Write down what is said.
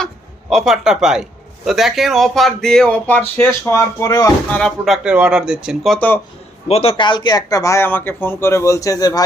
অফারটা পাই। তো দেখেন, অফার দিয়ে অফার শেষ হওয়ার পরেও আপনারা প্রোডাক্টের অর্ডার দিচ্ছেন। গতকালকে একটা ভাই আমাকে ফোন করে বলছে যে ভাই।